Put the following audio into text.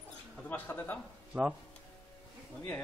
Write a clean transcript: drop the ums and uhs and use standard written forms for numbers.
A ty masz HD tam? No. No nie,